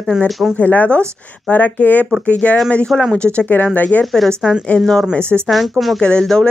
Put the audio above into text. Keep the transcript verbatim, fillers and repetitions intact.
Tener congelados para que, porque ya me dijo la muchacha que eran de ayer, pero están enormes, están como que del doble.